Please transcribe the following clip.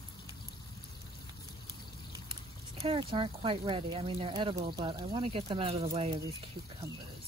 These carrots aren't quite ready. I mean, they're edible, but I want to get them out of the way of these cucumbers.